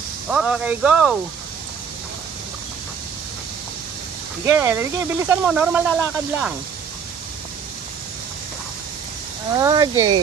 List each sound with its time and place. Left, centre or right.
0.3 s speech: centre
4.5 s speech: centre
9.6 s speech: centre